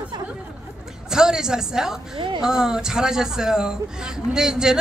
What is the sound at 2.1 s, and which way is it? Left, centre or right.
Speech, right.